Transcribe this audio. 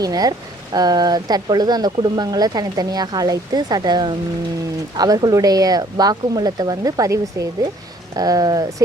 தற்பொழுது அந்த குடும்பங்களை தனித்தனியாக அழைத்து அவர்களுடைய வாக்குமூலத்தை வந்து பதிவு செய்து.